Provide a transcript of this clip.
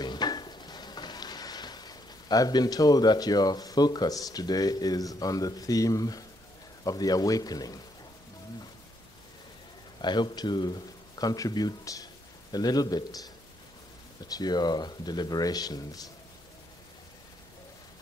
I've been told that your focus today is on the theme of the awakening. I hope to contribute a little bit to your deliberations.